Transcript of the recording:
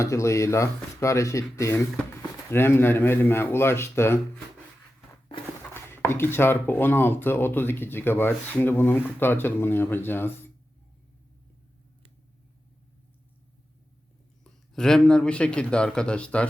Aracılığıyla sipariş ettiğim RAM'lerim elime ulaştı. 2x16 32 GB. Şimdi bunun kutu açılımını yapacağız. RAM'ler bu şekilde arkadaşlar.